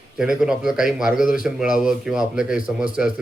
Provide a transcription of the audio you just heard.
जेणेकरून आपल्याला काही मार्गदर्शन मिळावं किंवा आपल्या काही समस्या असतील.